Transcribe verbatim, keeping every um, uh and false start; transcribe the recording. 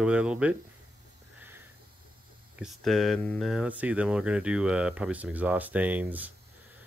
Over there a little bit. Guess then, uh, let's see, then we're gonna do uh, probably some exhaust stains.